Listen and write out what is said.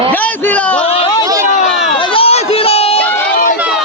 Jai Shriram, Jai Shriram.